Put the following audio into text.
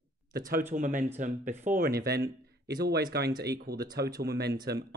The total momentum before an event is always going to equal the total momentum